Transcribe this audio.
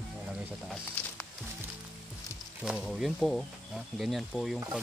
Lalagay sa taas. So yun po, oh, ganyan po yung pag